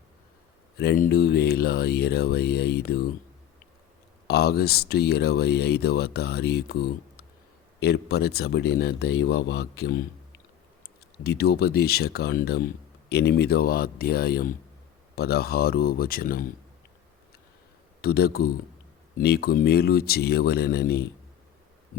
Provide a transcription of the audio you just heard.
2025 August 25వ తారీఖు ఏర్పరచబడిన దైవవాక్యం ద్వితీయోపదేశకాండం 8వ అధ్యాయం 16వ వచనం. తుదకు నీకు మేలు చేయవలెనని.